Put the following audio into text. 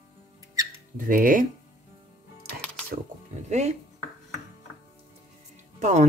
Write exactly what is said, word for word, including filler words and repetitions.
Dve, evo, sveukupno dve, pa onda